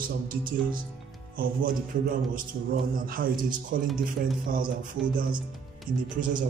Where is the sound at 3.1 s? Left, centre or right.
Right.